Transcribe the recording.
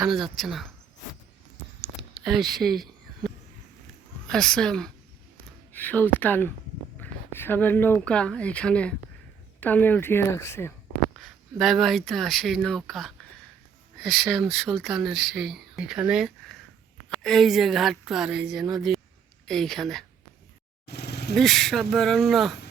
যাচ্ছে না। এই সেই SM সুলতান সাহেবের নৌকা এখানে টানে উঠিয়ে রাখছে, ব্যবহৃত সেই নৌকা SM সুলতানের সেই। এখানে এই যে ঘাট পার, এই যে নদী, এইখানে বিশ্ববরেণ্য।